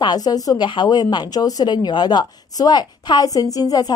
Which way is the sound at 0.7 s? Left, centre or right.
Left.